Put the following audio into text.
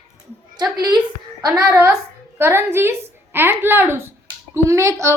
Chaklis, anaras, karanjis and ladus. To make a